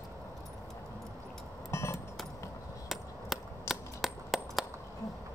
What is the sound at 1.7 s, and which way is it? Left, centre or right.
Music, left.